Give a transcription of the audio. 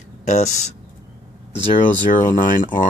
S009R.